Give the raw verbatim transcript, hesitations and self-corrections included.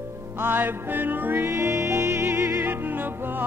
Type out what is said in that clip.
I've been reading about.